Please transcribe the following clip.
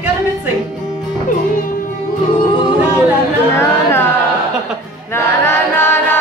Gerne mitsingen. Na, na, na, na, na, na, na.